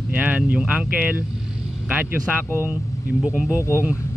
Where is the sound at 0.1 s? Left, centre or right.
Centre.